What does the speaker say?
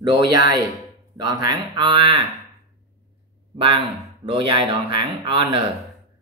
Độ dài đoạn thẳng OA bằng độ dài đoạn thẳng ON.